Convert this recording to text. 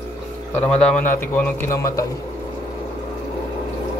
Para malaman natin kung anong kinamatay.